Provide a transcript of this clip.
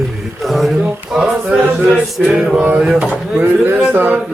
Witają, pasterze śpiewają, byle tak.